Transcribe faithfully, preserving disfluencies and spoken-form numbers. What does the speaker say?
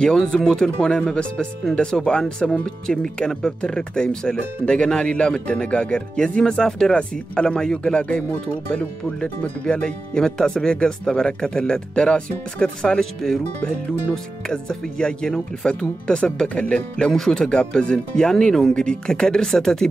የወንዝ ሞትን ሆነ መበስበስ እንደ ሰው በአንድ ሰሞን ብቻ የሚቀነበብ ትርክት አይምሰልህ። እንደገና ሌላ መደነጋገር። የዚህ መጽሐፍ ደራሲ አለማየሁ ገላጋይ ሞቶ በልብ ወለድ መግቢያ ላይ የመታሰቢያ ገጽ ተበረከተለት። ደራሲው እስከ ተሳለች ብዕሩ በህልውናው ሲቀዘፍ እያየነው ህልፈቱ ተሰበከልን፣ ለሙሾ ተጋበዝን። ያኔ ነው እንግዲህ ከከድር ሰተቴ።